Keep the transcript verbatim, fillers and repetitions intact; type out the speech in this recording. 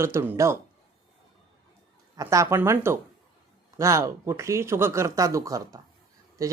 वक्रतुंड. आता आपण म्हणतो हा कुठली सुखकर्ता दुःखहर्ता.